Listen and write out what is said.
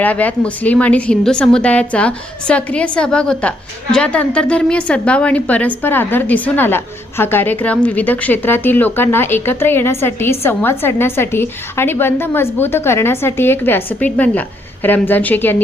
मेळाव्यात मुस्लिम आणि हिंदू समुदायाचा सक्रिय सहभाग होता, ज्यात आंतरधर्मीय सद्भाव आणि परस्पर आदर दिसून आला. हा कार्यक्रम विविध क्षेत्रातील लोकांना एकत्र येण्यासाठी, संवाद साधण्यासाठी आणि बंध मजबूत करण्यासाठी एक व्यासपीठ बनला. रमजान शेख यांनी.